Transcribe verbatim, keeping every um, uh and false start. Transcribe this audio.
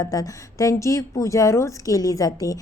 त्यांची पूजा रोज केली जाते.